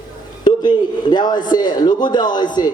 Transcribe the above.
টুপি দেওয়া হয়েছে, লোগো দেওয়া হয়েছে।